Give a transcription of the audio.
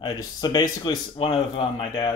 So basically one of my dad's